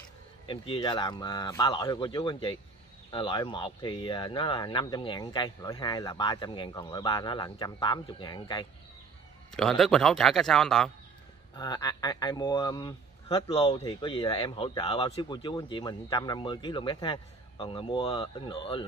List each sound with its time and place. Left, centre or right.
0.5 s a man's voice: centre
9.5 s a man's voice: centre
11.5 s a man's voice: centre